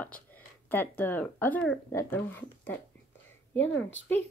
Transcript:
That the other speaker.